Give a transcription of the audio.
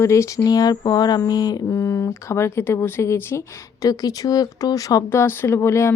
Rest নেওয়ার পর আমি খাবার খেতে বসে গেছি। তো কিছু একটু শব্দ আসছিলো বলে।